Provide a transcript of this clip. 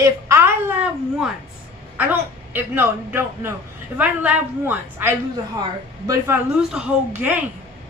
If I laugh once, I don't, if no, don't know. If I laugh once, I lose a heart. But if I lose the whole game,